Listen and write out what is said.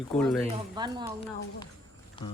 બિલકુલ નહીં. હવાનું આવું ના આવું.